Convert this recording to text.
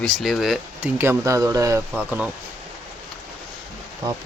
Office leave, திங்கக்கிழமை தான் அதோட பார்க்கணும். பார்ப்போம்.